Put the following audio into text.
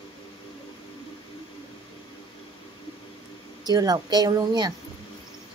Chưa lột keo luôn nha.